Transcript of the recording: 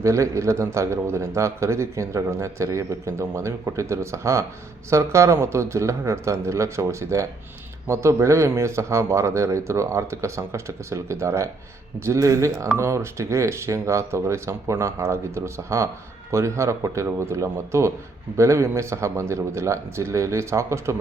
ಬೆಲೆ ಇಲ್ಲದಂತಾಗಿರುವುದರಿಂದ ಖರೀದಿ ಕೇಂದ್ರಗಳನ್ನು ತೆರೆಯಬೇಕೆಂದು ಮನವಿ ಕೊಟ್ಟಿದ್ದರೂ ಸಹ ಸರ್ಕಾರ ಮತ್ತು ಜಿಲ್ಲಾಡಳಿತ ನಿರ್ಲಕ್ಷ್ಯ ವಹಿಸಿದೆ ಮತ್ತು ಬೆಳೆ ವಿಮೆಯೂ ಸಹ ಬಾರದೆ ರೈತರು ಆರ್ಥಿಕ ಸಂಕಷ್ಟಕ್ಕೆ ಸಿಲುಕಿದ್ದಾರೆ. ಜಿಲ್ಲೆಯಲ್ಲಿ ಅನಾವೃಷ್ಟಿಗೆ ಶೇಂಗಾ, ತೊಗರಿ ಸಂಪೂರ್ಣ ಹಾಳಾಗಿದ್ದರೂ ಸಹ ಪರಿಹಾರ ಕೊಟ್ಟಿರುವುದಿಲ್ಲ ಮತ್ತು ಬೆಳೆ ವಿಮೆ ಸಹ ಬಂದಿರುವುದಿಲ್ಲ. ಜಿಲ್ಲೆಯಲ್ಲಿ ಸಾಕಷ್ಟು.